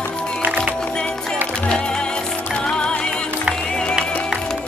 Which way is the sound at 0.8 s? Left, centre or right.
Centre.